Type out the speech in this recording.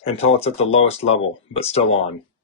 until it's at the lowest level, but still on.